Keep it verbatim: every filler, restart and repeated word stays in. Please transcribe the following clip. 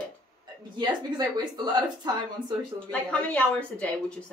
Yes, because I waste a lot of time on social media. Like, how many hours a day would you say?